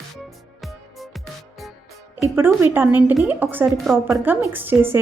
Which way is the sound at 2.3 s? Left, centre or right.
Centre.